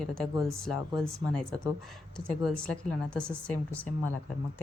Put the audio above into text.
केलं त्या गर्ल्सला, गर्ल्स म्हणायचा तो, तर त्या गर्ल्सला केलं ना, तसंच same to same मला कर. मग.